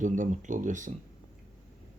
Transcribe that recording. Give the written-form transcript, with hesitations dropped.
Mutlu oluyorsun.